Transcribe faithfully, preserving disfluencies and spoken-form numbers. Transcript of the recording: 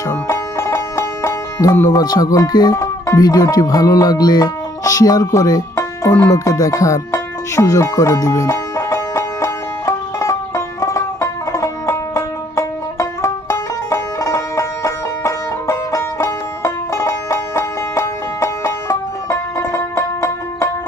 ধন্যবাদ সকলকে। ভিডিওটি ভালো লাগলে শেয়ার করে অন্যকে দেখার সুযোগ করে দিবেন।